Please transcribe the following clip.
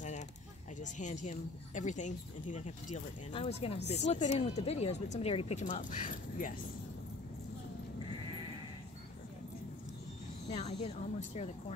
I just hand him everything, and he doesn't have to deal with any. I was going to slip it in with the videos, but somebody already picked them up. Yes. Now, I did almost tear the corner.